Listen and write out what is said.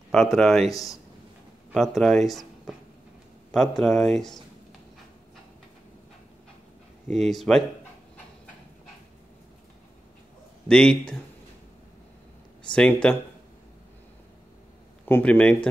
Para trás, para trás, para trás. Isso, vai. Deita. Senta. Cumprimenta.